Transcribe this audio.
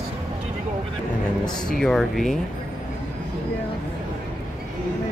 And then the CRV.